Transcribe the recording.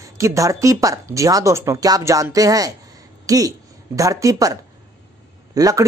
कि धरती पर, जी हाँ दोस्तों, क्या आप जानते हैं कि धरती पर लकड़ी।